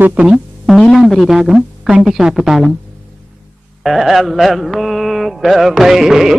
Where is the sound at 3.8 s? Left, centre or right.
Centre.